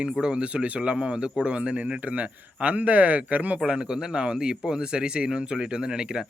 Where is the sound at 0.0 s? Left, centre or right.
Right.